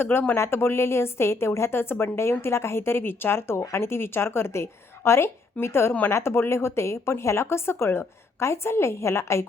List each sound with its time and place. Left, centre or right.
0.0 s a woman's voice: left